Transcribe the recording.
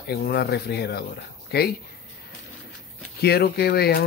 En una refrigeradora, ¿ok? Quiero que vean.